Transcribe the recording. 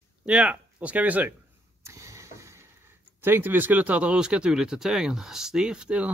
Ja, då ska vi se. Tänkte vi skulle ta och ruskat ur lite tegenstift i den.